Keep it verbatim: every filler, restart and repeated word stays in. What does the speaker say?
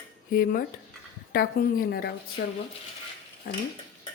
हे मठ टाकून घेणार आहोत सर्व आणि.